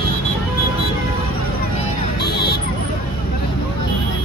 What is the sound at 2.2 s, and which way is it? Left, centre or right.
Vehicle, left.